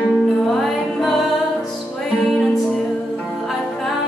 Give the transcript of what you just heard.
Now I must wait until I found.